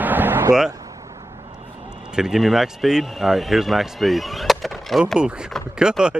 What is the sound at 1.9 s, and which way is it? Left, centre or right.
Speech, centre.